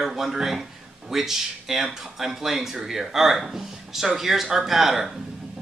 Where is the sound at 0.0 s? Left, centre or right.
Centre.